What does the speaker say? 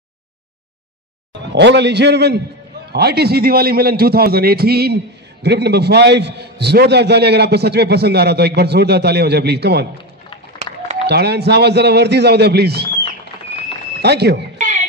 All right, ladies and gentlemen, ITC Diwali Milan 2018, group number 5. जोरदार ताली अगर आपको सच में पसंद आ रहा तो एक बार जोरदार ताली हो जाए please. Come on, टाळ्यांचा आवाज जरा वरती जाऊ द्या please. Thank you.